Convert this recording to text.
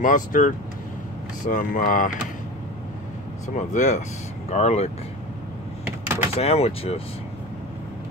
Mustard, some of this garlic for sandwiches.